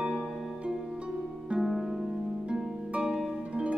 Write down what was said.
(no speech)